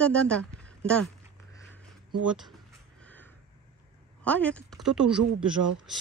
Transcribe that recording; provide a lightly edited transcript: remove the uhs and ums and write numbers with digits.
Да. Вот. А этот кто-то уже убежал.